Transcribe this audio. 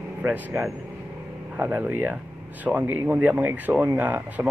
Praise God. Hallelujah. So ang giingon diya, mga igsoon, nga sa